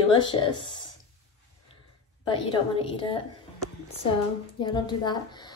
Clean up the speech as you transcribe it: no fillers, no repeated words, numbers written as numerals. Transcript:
Delicious, but you don't want to eat it. So yeah, don't do that.